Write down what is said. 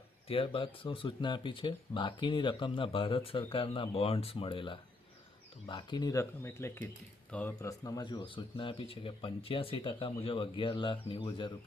ત્યારબાદ શું સૂચના આપી છે? બાકીની રકમના ભારત સરકારના બોન્ડ્સ મળેલા. તો બાકીની રકમ એટલે કેટલી? તો હવે પ્રશ્નમાં જુઓ, સૂચના આપી છે કે 85% મુજબ 11,90,000 રૂપિયા.